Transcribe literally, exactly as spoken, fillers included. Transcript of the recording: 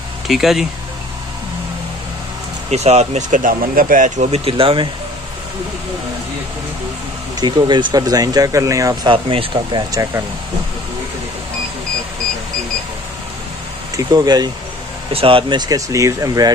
ठीक है जी। ये साथ में इसका दामन का पैच, वो भी तिल्ला में। ठीक हो गया। इसका डिज़ाइन चेक कर लें आप, साथ में इसका पैच चेक कर लें। ठीक हो गया जी। ये साथ में इसके स्लीव्स एम्ब्रॉयडरी।